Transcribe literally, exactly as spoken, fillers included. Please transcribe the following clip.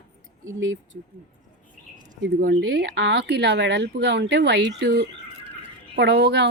ఈ లీఫ్ చూపి ఇదిగోండి, ఆకు ఇలా వెడల్పుగా ఉంటే వైట్, పొడవుగా.